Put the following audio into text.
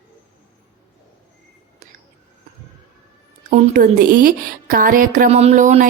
ఉంటుంది. ఈ కార్యక్రమంలో.